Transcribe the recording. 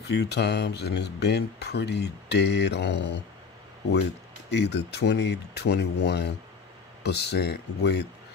A few times, and it's been pretty dead on with either 20 to 21% with.